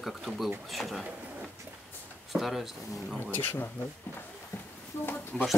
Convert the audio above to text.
Как кто был вчера. Старое здание, новое. Тишина, да? Башня.